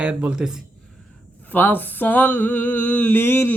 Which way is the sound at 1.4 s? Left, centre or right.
Centre.